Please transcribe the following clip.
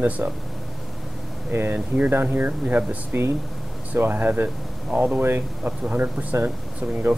This up. And here down here we have the speed. So I have it all the way up to 100% so we can go.